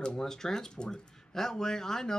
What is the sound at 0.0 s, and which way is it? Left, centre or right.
Speech, centre.